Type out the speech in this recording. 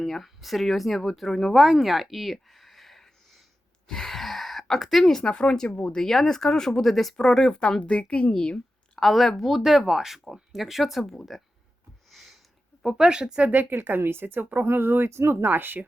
Серйозні будуть руйнування, і активність на фронті буде. Я не скажу, що буде десь прорив там дикий, ні. Але буде важко, якщо це буде. По-перше, це декілька місяців прогнозують, ну, наші.